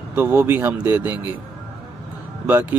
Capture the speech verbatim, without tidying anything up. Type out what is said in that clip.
तो वो भी हम दे देंगे। बाकी।